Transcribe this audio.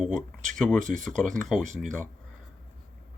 지켜볼 수 있을 거라 생각하고 있습니다.